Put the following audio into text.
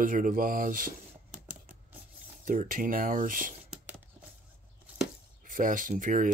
Wizard of Oz, 13 Hours, Fast and Furious.